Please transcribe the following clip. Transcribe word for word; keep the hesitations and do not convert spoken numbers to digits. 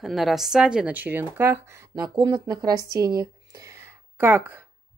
На рассаде, на черенках, на комнатных растениях. Как